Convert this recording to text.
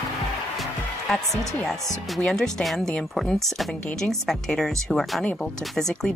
At CTS, we understand the importance of engaging spectators who are unable to physically